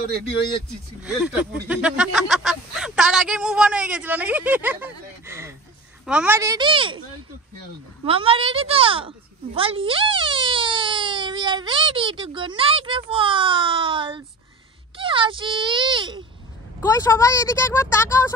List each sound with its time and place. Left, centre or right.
0.7 s a woman's voice: centre
8.0 s a woman's voice: centre
16.8 s speech: centre